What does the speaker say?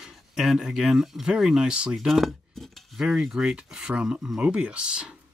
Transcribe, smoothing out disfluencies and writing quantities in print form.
And again, very nicely done. Very great from Moebius.